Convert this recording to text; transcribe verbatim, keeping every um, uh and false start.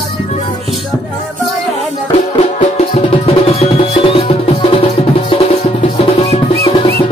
(no speech)